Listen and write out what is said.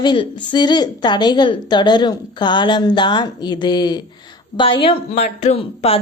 சிறு தடைகள் தொடரும் காலம்தான் இது. பயம் மற்றும்